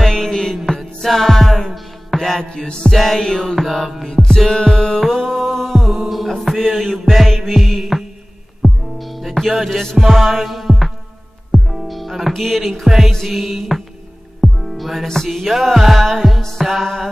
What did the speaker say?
Waiting the time that you say you love me too. I feel you, baby, that you're just mine. I'm getting crazy when I see your eyes.